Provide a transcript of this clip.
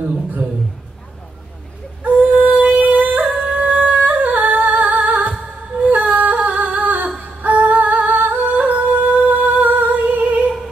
ของเธอ เอ้ย เอ้ย